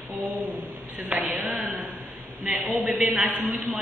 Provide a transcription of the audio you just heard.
Ou cesariana, né? Ou o bebê nasce muito